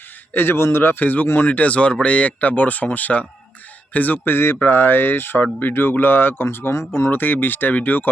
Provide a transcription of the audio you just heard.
এই যে বন্ধুরা, ফেসবুক মনিটাইজ হওয়ার পরে এই একটা বড় সমস্যা। ফেসবুক পেজে প্রায় শর্ট ভিডিওগুলো কমসে কম 15 থেকে 20টা ভিডিও।